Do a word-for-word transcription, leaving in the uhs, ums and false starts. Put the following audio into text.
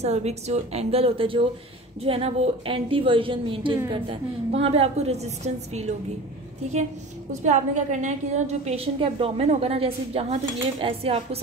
Cervix जो angle होता है, जो जो है ना वो एंटीवर्जन मेंटेन करता है, वहाँ पे आपको रेजिस्टेंस फील होगी, ठीक है। उस पर आपने क्या करना है कि जो पेशेंट का एब्डोमेन होगा ना, जैसे जहाँ तो ये ऐसे आपको।